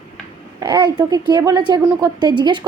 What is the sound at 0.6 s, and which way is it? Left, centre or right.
A child's voice, centre.